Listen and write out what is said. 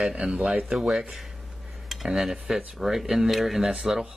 And light the wick, and then it fits right in there in this little